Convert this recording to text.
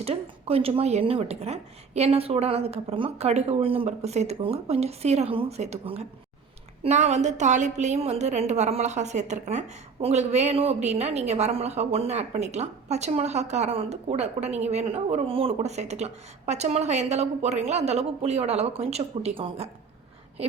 கொஞ்சமாக எண்ணெய் விட்டுக்கிறேன். எண்ணெய் சூடானதுக்கப்புறமா கடுகு, உளுந்தம்பருப்பு சேர்த்துக்கோங்க. கொஞ்சம் சீரகமும் சேர்த்துக்கோங்க. நான் வந்து தாளிப்புலேயும் வந்து 2 வரமிளகா சேர்த்துருக்குறேன். உங்களுக்கு வேணும் அப்படின்னா நீங்கள் வரமிளகா 1 ஆட் பண்ணிக்கலாம். பச்சை மிளகா காரம் வந்து கூட கூட நீங்கள் வேணும்னா ஒரு 3 கூட சேர்த்துக்கலாம். பச்சை மிளகா எந்த அளவுக்கு போடுறீங்களோ அந்த அளவுக்கு புளியோட அளவை கொஞ்சம் கூட்டிக்கோங்க.